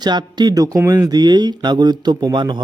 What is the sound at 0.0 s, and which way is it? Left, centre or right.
A man's voice, right.